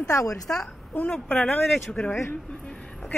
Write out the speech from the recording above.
Tower, está uno para el lado derecho, creo, ¿eh? Ok.